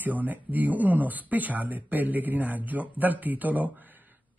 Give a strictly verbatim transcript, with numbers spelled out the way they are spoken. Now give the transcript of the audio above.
Di uno speciale pellegrinaggio dal titolo.